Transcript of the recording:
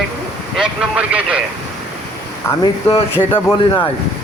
1 নম্বর গেটে। আমি তো সেটা বলি নাই।